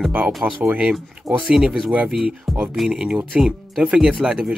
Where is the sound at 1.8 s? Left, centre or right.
Right.